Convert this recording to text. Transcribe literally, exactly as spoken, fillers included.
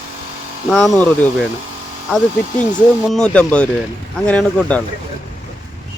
നാനൂറ് രൂപയാണ്. അത് ഫിറ്റിങ്സ് മുന്നൂറ്റമ്പത് രൂപയാണ്. അങ്ങനെയാണ് കൂട്ടാനുള്ളത്.